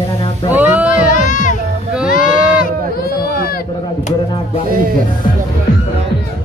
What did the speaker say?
Oh! Good!